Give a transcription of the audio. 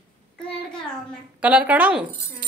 Colour कराऊं मैं। Colour कराऊं?